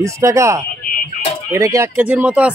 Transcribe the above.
20 টাকা। এটা কি 1 কেজির মতো আছে?